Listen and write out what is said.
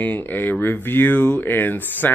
A review and sound.